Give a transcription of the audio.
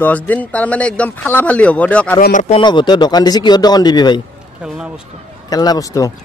10 দিন তাৰমানে একদম ফালাফালি হ'ব দিয়ক। আৰু আমাৰ প্ৰণৱহঁতেও দোকান দিছে। কিহৰ দোকান দিবি ভাই? খেলনা বস্তু। খেলনা বস্তু।